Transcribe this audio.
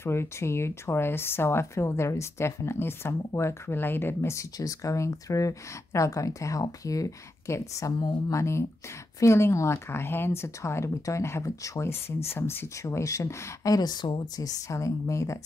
Through to you, Taurus. So I feel there is definitely some work-related messages going through that are going to help you get some more money. Feeling like our hands are tied and we don't have a choice in some situation. Eight of Swords is telling me that